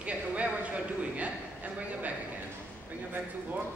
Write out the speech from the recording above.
Get aware what you're doing, eh? And bring it back again. Bring it back to walk.